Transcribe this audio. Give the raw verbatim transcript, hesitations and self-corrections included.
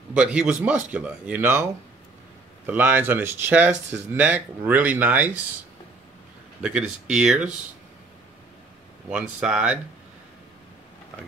But he was muscular, you know? The lines on his chest, his neck, really nice. Look at his ears. One side.